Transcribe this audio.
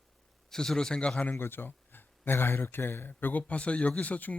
스스로 생각하는 거죠. 내가 이렇게 배고파서 여기서 죽.